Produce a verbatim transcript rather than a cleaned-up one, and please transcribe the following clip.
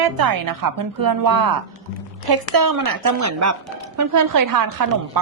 ใจนะคะเพื่อนๆว่า texture มันอะจะเหมือนแบบเพื่อนๆเคยทานขนมปัง